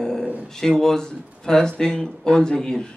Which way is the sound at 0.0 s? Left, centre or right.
Centre.